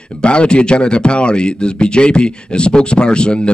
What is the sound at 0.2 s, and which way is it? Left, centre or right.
Speech, left.